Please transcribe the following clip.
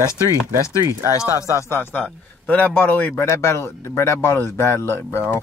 That's three. That's three. All right, stop, stop, stop, stop. Throw that bottle away, bro. That bottle, bro. That bottle is bad luck, bro. I don't